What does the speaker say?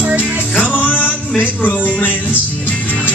Come on out and make romance.